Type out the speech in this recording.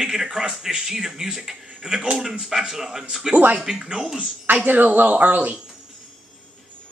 Make it across this sheet of music to the golden spatula on Squidward's pink nose. I did it a little early.